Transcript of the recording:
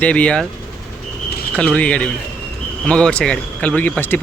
ಮುದ್ದೇಬಿಹಾಳ್ ಕಲಬುರಗಿ ಗಾಡಿ ಅಮೋಘ ವರ್ಷ ಗಾಡಿ, ಕಲಬುರಗಿ ಫಸ್ಟ್.